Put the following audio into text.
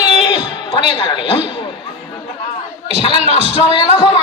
কোনে গেল রে? শালা নষ্ট হয়ে গেল।